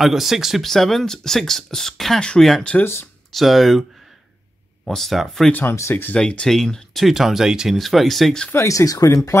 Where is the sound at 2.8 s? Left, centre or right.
Left.